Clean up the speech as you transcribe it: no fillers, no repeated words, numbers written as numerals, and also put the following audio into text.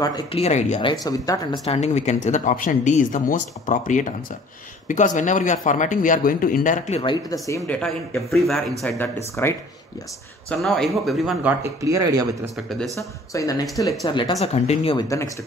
Got a clear idea, right? So with that understanding, we can say that option D is the most appropriate answer, because whenever we are formatting, we are going to indirectly write the same data in everywhere inside that disk, right? Yes. So now I hope everyone got a clear idea with respect to this. So in the next lecture, let us continue with the next.